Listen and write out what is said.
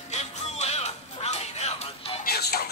If Cruella, I mean Ella, is from.